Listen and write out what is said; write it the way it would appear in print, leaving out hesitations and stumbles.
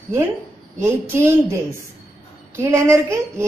In 18 days. கீழே என்ன இருக்கு?